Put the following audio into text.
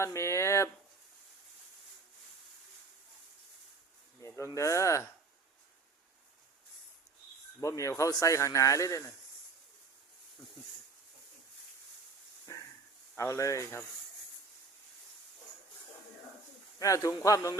เมียบ เมียบลงเด้อ บ่เมียบเขาใส่ข้างหน้าเลยเด้อนะ เอาเลยครับ แม่ถุงความลง